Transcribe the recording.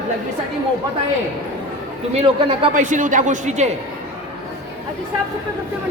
लघवीसाठी मोफत आहे. तुम्ही लोक नका पैसे देऊ त्या गोष्टीचे. आधी साफसफाई करते.